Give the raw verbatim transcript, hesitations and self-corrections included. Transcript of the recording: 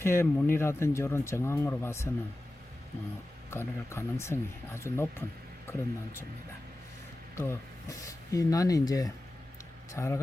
무늬라든지 이런 정황으로 봐서는 어, 가를 가능성이 아주 높은 그런 난초입니다. 또 이 난이 이제 잘.